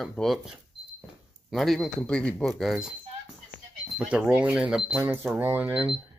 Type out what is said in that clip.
Booked. Not even completely booked, guys. But they're rolling in. The appointments are rolling in.